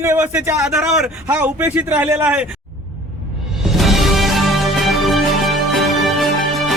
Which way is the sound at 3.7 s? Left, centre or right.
Centre.